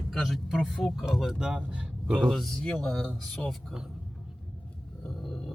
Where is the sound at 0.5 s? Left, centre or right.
Centre.